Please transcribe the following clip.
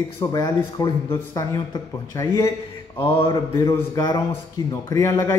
142 करोड़ हिंदुस्तानियों तक पहुंचाइए और बेरोज़गारों की नौकरियां लगाइए।